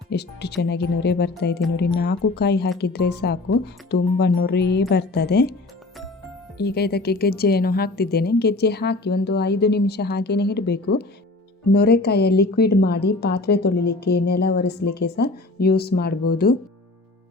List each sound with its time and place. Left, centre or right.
0.1 s a woman's voice: left
6.6 s a woman's voice: left